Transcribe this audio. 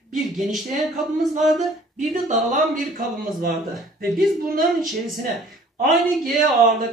Bir genişleyen kabımız vardı, bir de daralan bir kabımız vardı. Ve biz bunların içerisine aynı G ağırlık.